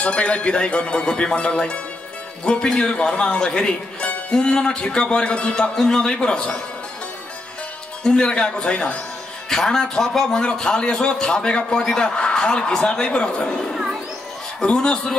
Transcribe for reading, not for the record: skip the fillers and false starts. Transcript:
सबैलाई बिदाई गर्नुभयो गोपी मण्डललाई। गोपिनीहरू घरमा आउँदाखेरि उम्लन ठिक्क परेको दुध त उम्लँदै पो रहेछ, उम्लेर गएको छैन। खाना थप भनेर थाल यसो थापेका पति त थाल घिसार्दै पो रहेछ। रुन सुरु।